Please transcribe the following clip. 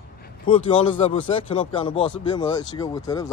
Pult yoningizda bo'lsa, knopkani bosib bemalol ichiga o'tirib.